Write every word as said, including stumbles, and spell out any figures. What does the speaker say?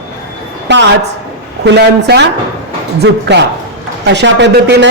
पाच, खुलांचा झुपका. अशा पद्धतीने.